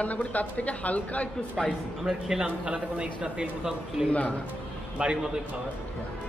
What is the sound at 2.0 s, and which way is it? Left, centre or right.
A man's voice, centre.